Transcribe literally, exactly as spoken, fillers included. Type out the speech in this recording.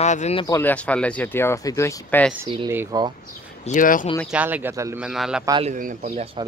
Δεν είναι πολύ ασφαλές γιατί η οροφή του έχει πέσει λίγο. Γύρω έχουν και άλλα εγκαταλειμμένα, αλλά πάλι δεν είναι πολύ ασφαλές.